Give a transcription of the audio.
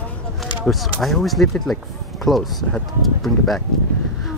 I always leave it like close. I had to bring it back.